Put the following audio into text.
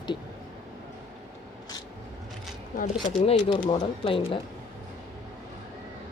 அடுத்து பார்த்திங்கன்னா இது ஒரு மாடல் ப்ளைனில்.